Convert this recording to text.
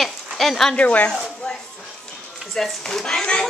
And underwear. Is that Scooby?